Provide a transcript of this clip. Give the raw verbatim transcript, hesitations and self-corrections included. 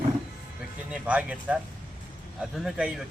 व्यक्तींनी भाग घेतला. अजूनही काही व्यक्ती.